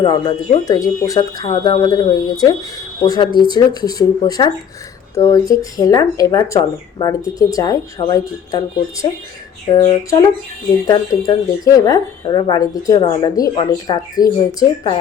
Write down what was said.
রওনা দিব। তো এই যে প্রসাদ খাওয়া দাওয়া আমাদের হয়ে গেছে, প্রসাদ দিয়েছিল খিচুড়ি প্রসাদ। তো ওই যে খেলাম, এবার চলো বাড়ির দিকে যাই। সবাই দীপদান করছে, চলো দীপদান টিপদান দেখে এবার আমরা বাড়ির দিকে রওনা দিই। অনেক রাত্রি হয়েছে, প্রায়।